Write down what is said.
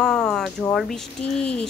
ঝড় বৃষ্টি।